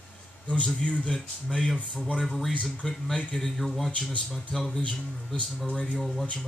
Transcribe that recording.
Those of you that may have, for whatever reason, couldn't make it and you're watching us by television or listening by radio or watching by